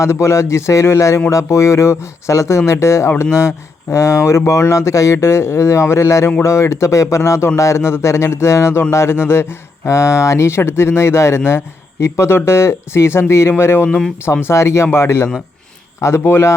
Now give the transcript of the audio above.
അതുപോലെ ജിസേലും എല്ലാവരും കൂടെ പോയി ഒരു സ്ഥലത്ത് നിന്നിട്ട് അവിടുന്ന് ഒരു ബൗളിനകത്ത് കൈയിട്ട് അവരെല്ലാവരും കൂടെ എടുത്ത പേപ്പറിനകത്തുണ്ടായിരുന്നത്, തിരഞ്ഞെടുത്തതിനകത്തുണ്ടായിരുന്നത് അനീഷ് എടുത്തിരുന്ന ഇതായിരുന്നു, ഇപ്പോൾ തൊട്ട് സീസൺ തീരും വരെ ഒന്നും സംസാരിക്കാൻ പാടില്ലെന്ന്. അതുപോലെ.